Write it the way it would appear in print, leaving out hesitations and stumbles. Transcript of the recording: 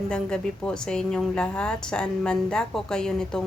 Magandang gabi po sa inyong lahat. Saan man dako kayo nitong